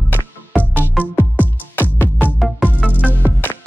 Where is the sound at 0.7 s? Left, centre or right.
Centre.